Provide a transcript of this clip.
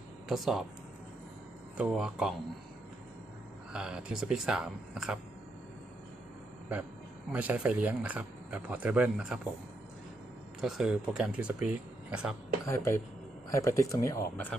ทดสอบ ตัวกล่องTeamSpeak 3 นะครับ แบบไม่ใช้ไฟเลี้ยงนะครับ แบบ Portable นะครับผม ก็คือโปรแกรม TeamSpeak นะครับ ให้ไปติ๊กตรงนี้ออกนะครับ